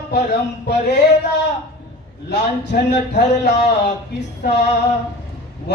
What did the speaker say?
परंपरेला लांछन ठरला किस्सा.